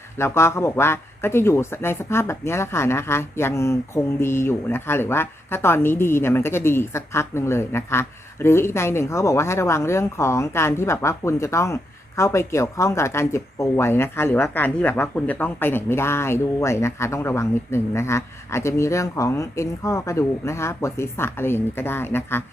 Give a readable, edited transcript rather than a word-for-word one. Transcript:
แล้วก็เขาบอกว่าก็จะอยู่ในสภาพแบบนี้แหละค่ะนะคะ ยังคงดีอยู่นะคะ หรือว่าถ้าตอนนี้ดีเนี่ยมันก็จะดีอีกสักพักหนึ่งเลยนะคะ หรืออีกในหนึ่งเขาก็บอกว่าให้ระวังเรื่องของการที่แบบว่าคุณจะต้องเข้าไปเกี่ยวข้องกับการเจ็บป่วยนะคะ หรือว่าการที่แบบว่าคุณจะต้องไปไหนไม่ได้ด้วยนะคะ ต้องระวังนิดนึงนะคะ อาจจะมีเรื่องของเอ็นข้อกระดูกนะคะ ปวดศีรษะอะไรอย่างนี้ก็ได้นะคะ